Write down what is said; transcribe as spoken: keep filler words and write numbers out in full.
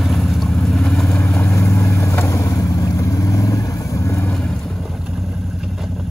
(no speech)